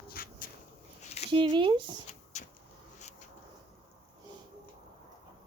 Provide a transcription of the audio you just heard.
Ceviz.